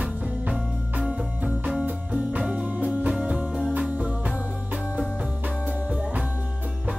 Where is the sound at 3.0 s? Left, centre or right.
Right.